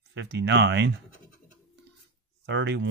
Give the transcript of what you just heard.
59, 31.